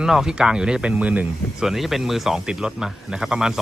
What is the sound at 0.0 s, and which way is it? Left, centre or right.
Speech, centre.